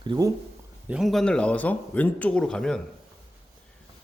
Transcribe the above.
그리고 이 현관을 나와서 왼쪽으로 가면